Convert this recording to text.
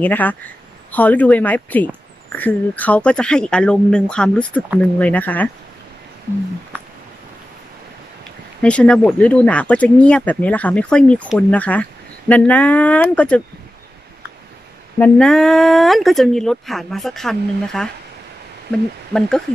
นี้นะคะ พอฤดูใบไม้ผลิคือเขาก็จะให้อีกอารมณ์หนึ่งความรู้สึกหนึ่งเลยนะคะ ในชนบทฤดูหนาวก็จะเงียบแบบนี้แหละค่ะ ไม่ค่อยมีคนนะคะ นานๆก็จะมีรถผ่านมาสักคันหนึ่งนะคะ มันก็คือ